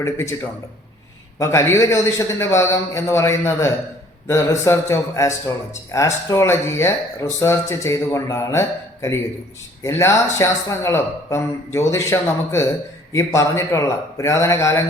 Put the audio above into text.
പഠിപ്പിച്ചിട്ടുണ്ട്. അപ്പോൾ കലിയുഗ ജ്യോതിഷത്തിന്റെ ഭാഗം എന്ന് പറയുന്നത് the research of astrology. ആസ്ട്രോളജിയെ research ചെയ്തുകൊണ്ടാണ് കലിയുഗ ജ്യോതിഷം. എല്ലാ ശാസ്ത്രങ്ങളും, ഇപ്പം ജ്യോതിഷം നമുക്ക് ഈ പറഞ്ഞിട്ടുള്ള പുരാതന കാലങ്ങളിൽ.